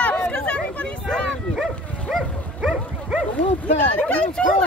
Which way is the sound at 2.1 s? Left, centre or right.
Centre.